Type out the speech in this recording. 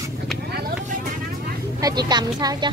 Hay chị cầm sao cho?